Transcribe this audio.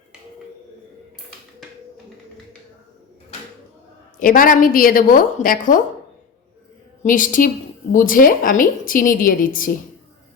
এবার আমি দিয়ে দেবো, দেখো মিষ্টি বুঝে আমি চিনি দিয়ে দিচ্ছি।